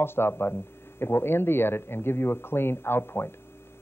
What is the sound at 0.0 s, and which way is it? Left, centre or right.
Speech, left.